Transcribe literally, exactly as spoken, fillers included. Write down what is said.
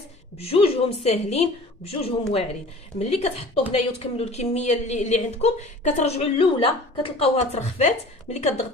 بجوجهم ساهلين بجوجهم واعرين. ملي كتحطوا هنايا وتكملوا الكمية اللي، اللي عندكم، كترجعوا الأولى كتلقاوها ترخفات. ملي كتضغطوا.